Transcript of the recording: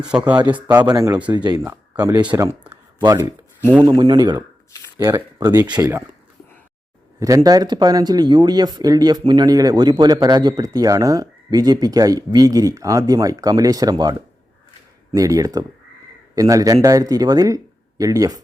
സ്വകാര്യ സ്ഥാപനങ്ങളും സ്ഥിതി ചെയ്യുന്ന കമലേശ്വരം വാർഡിൽ മൂന്ന് മുന്നണികളും ഏറെ പ്രതീക്ഷയിലാണ്. 2015-ൽ UDF LDF മുന്നണികളെ ഒരുപോലെ പരാജയപ്പെടുത്തിയാണ് ബിജെപിക്കായി വി ഗിരി ആദ്യമായി കമലേശ്വരം വാർഡ് നേടിയെടുത്തത്. എന്നാൽ 2020-ൽ LDF.